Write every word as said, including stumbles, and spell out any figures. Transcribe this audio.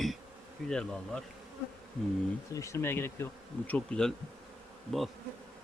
Güzel bal var. Hmm. Sıkıştırmaya gerek yok. Bu çok güzel bal.